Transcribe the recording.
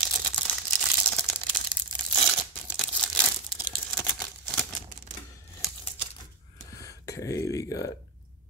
Okay, we got.